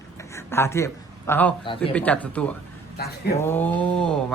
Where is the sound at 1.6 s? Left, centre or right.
Centre.